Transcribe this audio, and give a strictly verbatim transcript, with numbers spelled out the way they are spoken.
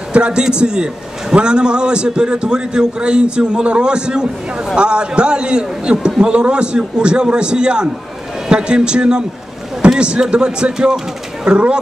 Традиції. Вона намагалася перетворити українців в малоросів, а далі малоросів уже в росіян. Таким чином, після двадцяти років.